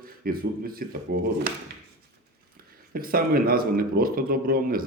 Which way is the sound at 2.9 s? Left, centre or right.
Right.